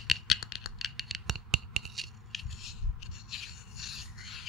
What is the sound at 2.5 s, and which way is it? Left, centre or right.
Rub, left.